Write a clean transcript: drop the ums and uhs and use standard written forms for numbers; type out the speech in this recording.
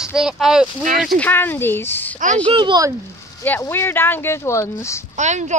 Out weird candies. And good ones. Yeah, weird and good ones. I'm